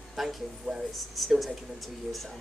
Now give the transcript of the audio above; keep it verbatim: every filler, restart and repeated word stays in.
Banking, where it's still taking them two years to.